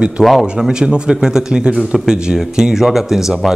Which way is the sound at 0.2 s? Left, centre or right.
Centre.